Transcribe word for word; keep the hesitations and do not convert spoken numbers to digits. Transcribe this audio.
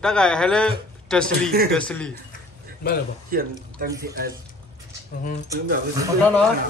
大概还来德斯利，德斯利。没了吧？现当天哎，嗯，嗯，那。